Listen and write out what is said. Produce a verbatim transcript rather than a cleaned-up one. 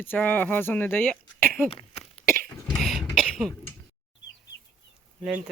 Ця газу не дає. Гляньте.